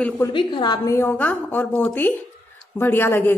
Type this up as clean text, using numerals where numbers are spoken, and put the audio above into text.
बिल्कुल भी खराब नहीं होगा और बहुत ही बढ़िया लगेगा।